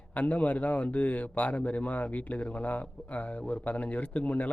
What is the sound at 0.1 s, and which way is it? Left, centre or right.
A man's voice, left.